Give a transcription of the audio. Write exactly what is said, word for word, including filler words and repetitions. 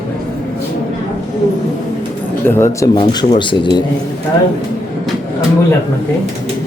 দেখা যাচ্ছে মাংস বাড়ছে যে। আমি বলি আপনাকে।